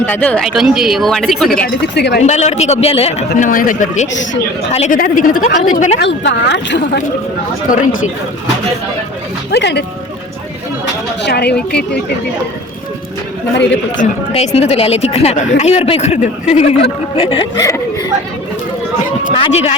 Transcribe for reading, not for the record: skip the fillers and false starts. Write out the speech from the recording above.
ಅದು ಐಟ್ ಒಂಜಿ ಓ ತಿಕ್ಕೊಂಡು ಇಂಬಲ್ ಒಡ್ತಿ ಗೊಬ್ಬ್ಯಾಲ ನಮ್ಮ ಮನೆ ಬರ್ತದೆ ಅಲ್ಲಿಗೆ ದಾದ ದಿಕ್ಕನ ತುಕ ಬಲ್ಲ ಕೊರಂಚಿ. ಒಯ್ಕಂಡು ಶಾರೆ ಒಯ್ಕ ಇಟ್ಟು ಇಟ್ಟು ನಮ್ಮ ಇದೆ. ಗೈಸ್, ನಿಂತು ಅಲ್ಲೇ ತಿಕ್ಕನ 50 ರೂಪಾಯಿ ಕೊರದು ಆಜೆಗೆ.